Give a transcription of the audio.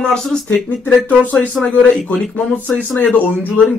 Anlarsınız. Teknik direktör sayısına göre, ikonik moment sayısına ya da oyuncuların